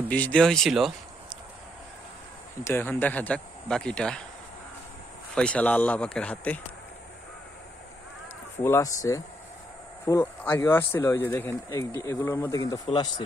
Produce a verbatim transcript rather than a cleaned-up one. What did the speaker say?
বিষ দেওয়া হয়েছিল, কিন্তু এখন দেখা যাক বাকিটা ফয়সালা আল্লাহ পাকের হাতে। ফুল আসছে, ফুল আগেও আসছিল, ওই যে দেখেন এগুলোর মধ্যে কিন্তু ফুল আসছিল।